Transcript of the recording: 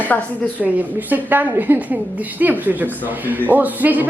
Hatta siz de söyleyeyim. Yüksekten düştü ya bu çocuk. O süreci.